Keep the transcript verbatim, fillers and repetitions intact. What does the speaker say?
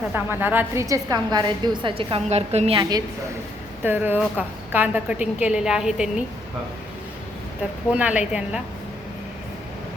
आता आम्हाला रात्रीचेच कामगार आहेत, दिवसाचे कामगार कमी आहेत. तर अ, का कांदा कटिंग केलेले आहे त्यांनी. तर फोन आलाय त्यांना.